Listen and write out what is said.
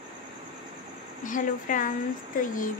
Hello friends, तो ये।